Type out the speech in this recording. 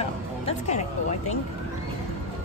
That's kind of cool, I think.